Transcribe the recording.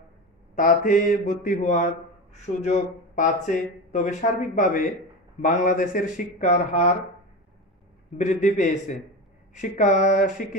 তাতে ভর্তি হওয়ার সুযোগ পাচ্ছে। তবে সার্বিকভাবে বাংলাদেশের শিক্ষার হার বৃদ্ধি পেয়েছে। শিক্ষিত।